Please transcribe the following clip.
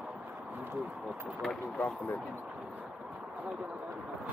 Не будет просто задний комплект.